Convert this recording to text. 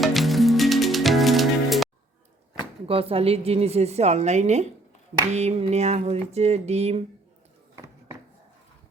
গসালির জিনিস এসেছে অনলাইনে, ডিম নেওয়া হয়েছে, ডিম।